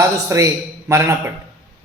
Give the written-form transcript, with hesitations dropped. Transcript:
സാധുസ്ത്രീ മരണപ്പെട്ടു.